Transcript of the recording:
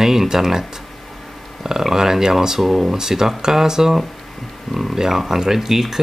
Internet. Magari andiamo su un sito a caso, vediamo Android Geek.